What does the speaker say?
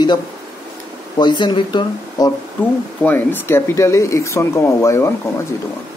The position vector of two points capital A x1 comma y1 comma z1.